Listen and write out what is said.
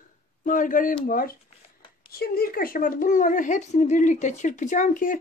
Margarin var. Şimdi ilk aşamada bunları hepsini birlikte çırpacağım ki.